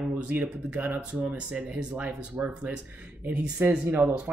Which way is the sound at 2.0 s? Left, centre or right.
Right.